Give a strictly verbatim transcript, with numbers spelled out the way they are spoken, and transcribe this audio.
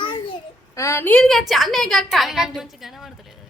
ఆ, నీది కచ్చి అన్నయ్య కట్టాలి, కట్టు. మంచిగా కనబడతలేదు.